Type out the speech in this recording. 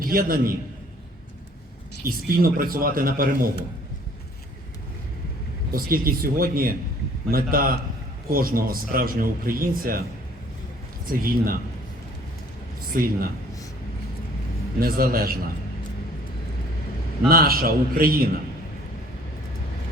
Об'єднані і спільно працювати на перемогу. Оскільки сьогодні мета кожного справжнього українця – це вільна, сильна, незалежна наша Україна.